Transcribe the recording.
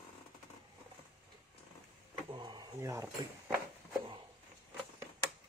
يا ربي.